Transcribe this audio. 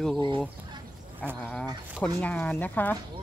ดู คนงานนะคะ